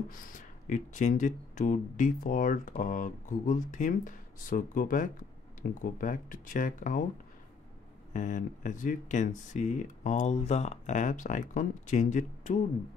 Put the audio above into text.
It changed it to default Google theme. So go back to check out, and as you can see, all the apps icon change it to